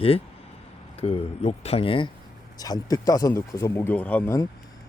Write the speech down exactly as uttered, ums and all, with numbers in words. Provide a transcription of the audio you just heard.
그 욕탕에 잔뜩 따서 넣고서 목욕을 하면.